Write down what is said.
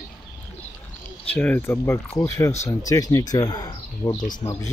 Чай, табак, кофе, сантехника, водоснабжение.